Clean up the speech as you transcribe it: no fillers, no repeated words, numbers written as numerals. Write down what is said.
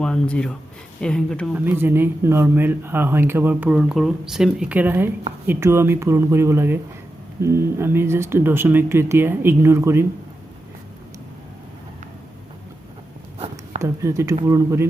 10। এই সংখ্যাটো আমি যেনে নৰ্মেল সংখ্যাবোৰ পূৰণ কৰোঁ, ছেম একেৰাহে এইটোও আমি পূৰণ কৰিব লাগে। আমি জাষ্ট দশমিকটো এতিয়া ইগন'ৰ কৰিম, তাৰপিছত এইটো পূৰণ কৰিম।